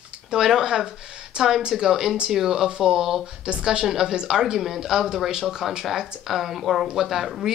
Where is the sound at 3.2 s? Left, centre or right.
Right.